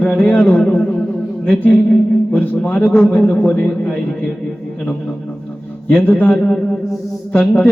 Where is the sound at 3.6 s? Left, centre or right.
Centre.